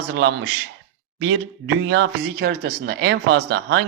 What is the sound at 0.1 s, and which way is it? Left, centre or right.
Speech, right.